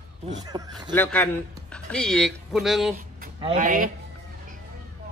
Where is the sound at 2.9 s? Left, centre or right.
Right.